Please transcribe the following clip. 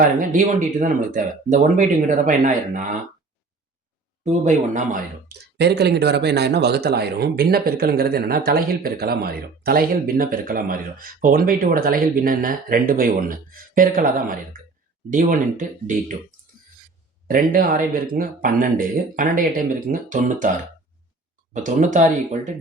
பாருங்க, D1 D2 தான் நம்மளுக்கு தேவை. இந்த 1/2 இங்கிட்ட வரப்ப என்ன ஆயிரும்னா 2/1 மாறிடும். பெருக்கல் இங்கிட்டு வரப்ப என்ன ஆயிரும்னா வகுத்தல் ஆயிரும். பின்ன பெருக்கல்ங்கிறது என்னன்னா தலைகீழ் பெருக்கலாக மாறிடும். தலைகீழ் பின்ன பெருக்கலாக மாறிடும். இப்போ 1/2ஓட தலைகீழ் பின்ன என்ன? 2/1 பெருக்கலாக தான் மாறி இருக்கு. D1 into D2 2 6 பெருக்குங்க 12, 12 8 பெருக்குங்க 96. இப்போ 96 ஈக்குவல் டு.